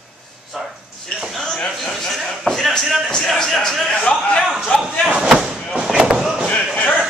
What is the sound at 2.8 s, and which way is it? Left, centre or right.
Speech, centre.